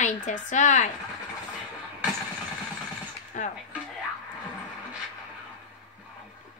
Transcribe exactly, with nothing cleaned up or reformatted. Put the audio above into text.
That's right. Oh.